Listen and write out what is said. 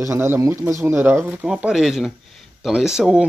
A janela é muito mais vulnerável do que uma parede, né? Então esse é o